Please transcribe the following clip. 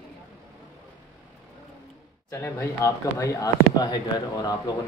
चलें भाई, आपका भाई आ चुका है घर और आप लोगों ने।